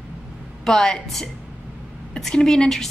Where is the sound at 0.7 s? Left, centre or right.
Centre.